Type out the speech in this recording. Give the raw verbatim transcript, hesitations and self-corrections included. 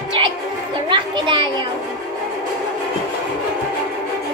Crocodile.